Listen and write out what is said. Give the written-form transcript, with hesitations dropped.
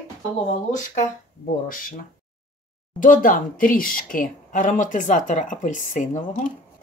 Столова ложка борошна. Додам трішки ароматизатора апельсинового.